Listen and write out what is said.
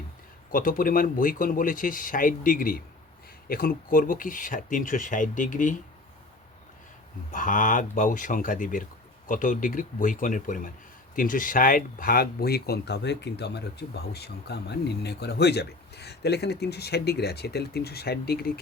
কত পরিমাণ বহিঃকোণ বলেছে? 60 ডিগ্রি। এখন করব কি, 360 ডিগ্রি ভাগ বাহুর সংখ্যা দিয়ে বের কত ডিগ্রি বহিঃকোণের পরিমাণ, 360 ভাগ বহিঃকোণ, তবে কিন্তু আমার হচ্ছে বাহুর সংখ্যা আমার নির্ণয় করা হয়ে যাবে। তাহলে এখানে 360 ডিগ্রি আছে, তাহলে 360 ডিগ্রিকে